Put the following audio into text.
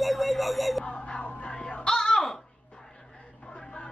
Uh-uh.